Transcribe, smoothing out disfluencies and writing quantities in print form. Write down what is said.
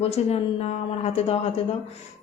বলছে না না, আমার হাতে দাও, হাতে দাও।